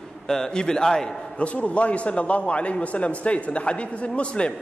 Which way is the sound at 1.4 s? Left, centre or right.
Left.